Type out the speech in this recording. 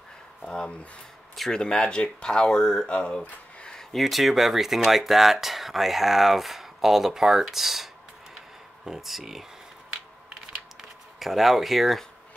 Through the magic power of YouTube, everything like that, I have all the parts, let's see, cut out here.